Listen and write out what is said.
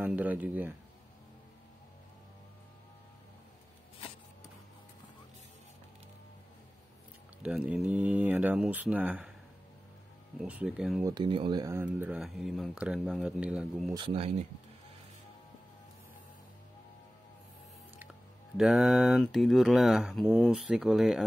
Andra juga. Dan ini ada Musnah, musik and Word ini oleh Andra. Ini memang keren banget nih lagu Musnah ini. Dan Tidurlah, musik oleh